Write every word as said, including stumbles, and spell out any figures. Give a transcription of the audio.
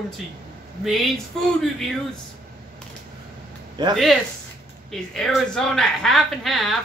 To Maine's Food Reviews. Yeah. This is Arizona half and half.